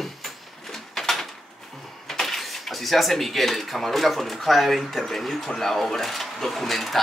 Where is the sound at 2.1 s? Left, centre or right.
Centre.